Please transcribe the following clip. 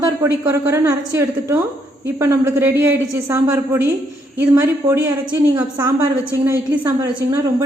சாம்பார் பொடி கொர கொரன்னு அரைச்சி எடுத்துட்டோம். இப்போ நம்மளுக்கு ரெடி ஆகிடுச்சு சாம்பார் பொடி. இது மாதிரி பொடி அரைச்சி நீங்கள் சாம்பார் வச்சிங்கன்னா, இட்லி சாம்பார் வச்சிங்கன்னா ரொம்ப